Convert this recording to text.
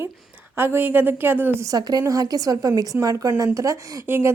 ಹಾಗೂ ಈಗ ಅದಕ್ಕೆ ಅದು ಸಕ್ಕರೆನೂ ಹಾಕಿ ಸ್ವಲ್ಪ ಮಿಕ್ಸ್ ಮಾಡ್ಕೊಂಡ ನಂತರ ಈಗ.